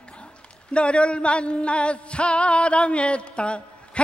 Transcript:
너를 만나 사랑했다.